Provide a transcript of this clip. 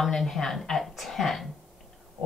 Dominant hand at 10.